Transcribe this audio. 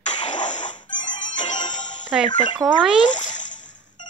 13 coins.